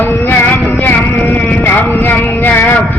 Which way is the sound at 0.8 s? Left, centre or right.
Left.